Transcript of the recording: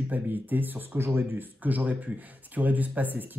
Culpabilité sur ce que j'aurais dû, ce que j'aurais pu, ce qui aurait dû se passer, ce qui